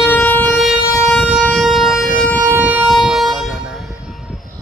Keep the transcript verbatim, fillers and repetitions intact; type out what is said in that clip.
Express आगे आती है जो हावड़ा जाना है।